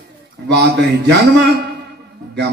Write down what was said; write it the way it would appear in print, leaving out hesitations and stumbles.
वादहि जन्म।